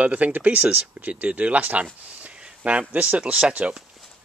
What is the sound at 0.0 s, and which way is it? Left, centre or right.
Speech, right.